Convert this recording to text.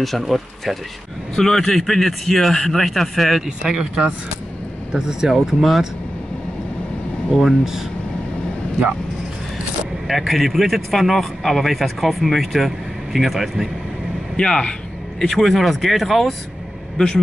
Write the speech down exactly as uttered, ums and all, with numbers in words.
Standort fertig. So Leute, ich bin jetzt hier in Rechterfeld. Ich zeige euch das. Das ist der Automat. Und ja, er kalibriert jetzt zwar noch, aber wenn ich was kaufen möchte, ging das alles nicht. Ja, ich hole jetzt noch das Geld raus. Bisschen.